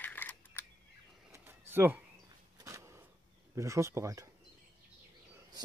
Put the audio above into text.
So, wieder schussbereit.